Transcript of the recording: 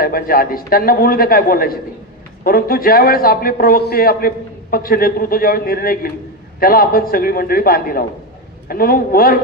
साहेबांचे आदेश, त्यांना बोलू दे काय बोलायचे ते, परंतु ज्यावेळेस आपले प्रवक्ते, आपले पक्ष नेतृत्व ज्यावेळेस निर्णय घेईल त्याला आपण सगळी मंडळी बांधील आहोत. आणि म्हणून वर.